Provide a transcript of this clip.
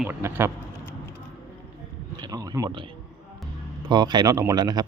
หมดนะครับ ไขน็อตออกให้หมดเลย พอไขน็อตออกหมดแล้วนะครับ